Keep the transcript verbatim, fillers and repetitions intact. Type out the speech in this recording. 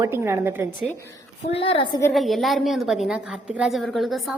Voting நடந்துட்டு இருந்துச்சு. ஃபுல்லாக ரசிகர்கள் எல்லாருமே வந்து பார்த்தீங்கன்னா கார்த்திக்ராஜ் அவர்களுக்கு.